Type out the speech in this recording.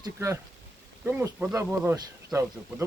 Кому сподобалось, ставте вподобайку.